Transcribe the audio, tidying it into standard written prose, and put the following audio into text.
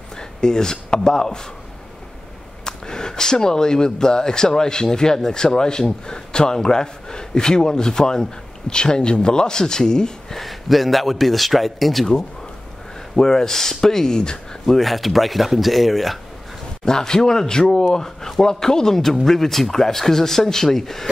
is above. Similarly with acceleration, if you had an acceleration time graph, if you wanted to find change in velocity, then that would be the straight integral, whereas speed, we would have to break it up into area. Now, if you want to draw, well, I've called them derivative graphs because essentially